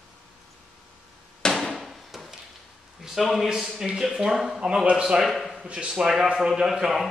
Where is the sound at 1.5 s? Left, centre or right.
Centre.